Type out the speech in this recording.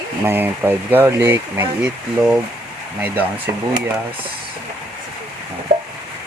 May fried garlic, may itlog, may dahon sibuyas.